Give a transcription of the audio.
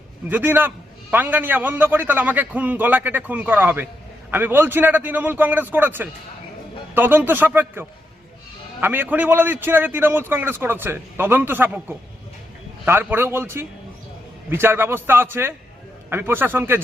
যদি না পাঙ্গানিয়া বন্ধ করি তাহলে আমাকে খুন, গলা কেটে খুন করা হবে। আমি বলছি না এটা তৃণমূল কংগ্রেস করেছে, তদন্ত সাপেক্ষ। আমি এখনই বলে দিচ্ছি না যে তৃণমূল কংগ্রেস করেছে, তদন্ত সাপেক্ষ। তারপরেও বলছি বিচার ব্যবস্থা আছে, আমি প্রশাসনকে।